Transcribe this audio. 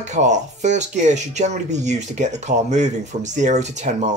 Car, first gear should generally be used to get the car moving from 0 to 10 miles.